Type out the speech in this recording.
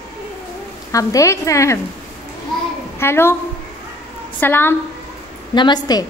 हम देख रहे हैं। हेलो, सलाम, नमस्ते।